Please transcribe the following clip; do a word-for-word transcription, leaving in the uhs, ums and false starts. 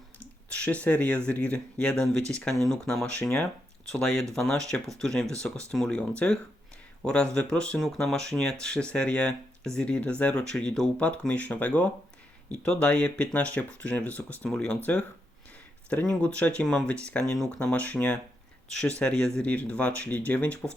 Trzy serie z R I R jeden wyciskanie nóg na maszynie, co daje dwanaście powtórzeń wysokostymulujących, oraz wyprosty nóg na maszynie trzy serie z R I R zero, czyli do upadku mięśniowego, i to daje piętnaście powtórzeń wysokostymulujących. W treningu trzecim mam wyciskanie nóg na maszynie trzy serie z R I R dwa, czyli dziewięć powtórzeń.